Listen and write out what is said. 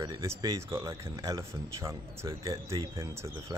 This bee's got like an elephant trunk to get deep into the flower.